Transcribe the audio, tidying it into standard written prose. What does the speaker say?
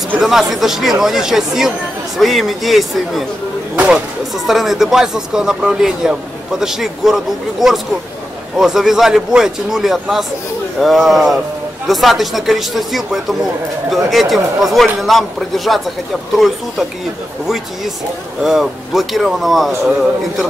До нас не дошли, но они часть сил своими действиями, вот, со стороны Дебальцевского направления подошли к городу Углегорску, вот, завязали бой, оттянули от нас достаточное количество сил, поэтому этим позволили нам продержаться хотя бы трое суток и выйти из блокированного интернета.